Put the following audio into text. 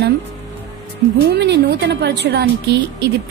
భూమిని నూతనపరచడానికి ఇది.